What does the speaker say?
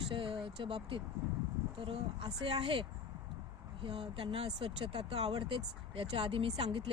च्या बाबतीत तर असे आहे. त्यांना स्वच्छता तर आवडतेच, याच्या आधी मी सांगितले.